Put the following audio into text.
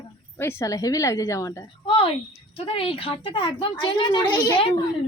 ওই শালা হেভি লাগছে জামাটা। ওই তোদের এই ঘাটটা তো একদম চেঞ্জ হয়ে।